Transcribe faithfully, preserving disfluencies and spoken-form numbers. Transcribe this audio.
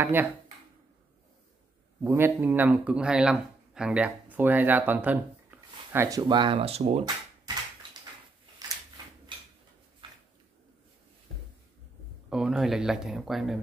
Nha. bốn mét linh năm, cứng hai mươi lăm, hàng đẹp, phôi hai da toàn thân, hai triệu ba, mã số bốn. Ô, nó hơi lệch lệch này, em quay đây.